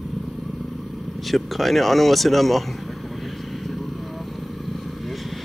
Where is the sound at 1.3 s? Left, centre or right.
Centre.